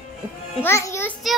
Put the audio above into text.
What you still?